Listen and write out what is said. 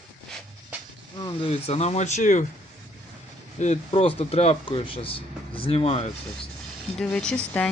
Ну, дивіться, намочив і просто тряпкою зараз знімаю це все. Диви, чистенько.